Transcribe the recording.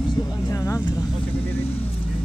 C'è un'altra.